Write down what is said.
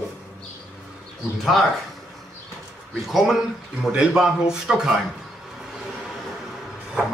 Guten Tag, willkommen im Modellbahnhof Stockheim.